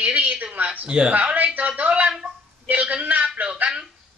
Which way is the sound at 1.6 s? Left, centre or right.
Right.